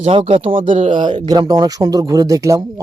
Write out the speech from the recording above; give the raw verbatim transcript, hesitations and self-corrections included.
যাই হোক, তোমাদের গ্রামটা অনেক সুন্দর ঘুরে দেখলাম।